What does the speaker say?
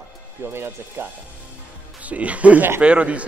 più o meno azzeccata. Sì, spero di sì.